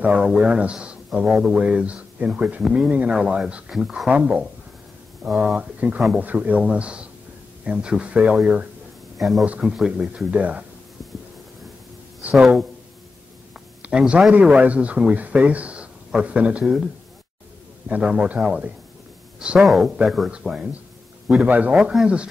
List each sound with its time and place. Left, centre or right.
0.0 s speech: right
3.7 s speech: centre
4.1 s speech: right
5.2 s speech: centre
5.6 s speech: centre
9.2 s speech: centre
9.5 s speech: centre
12.4 s speech: centre
13.5 s a sound: centre
14.3 s speech: centre
18.0 s speech: centre
19.6 s speech: centre
20.2 s speech: centre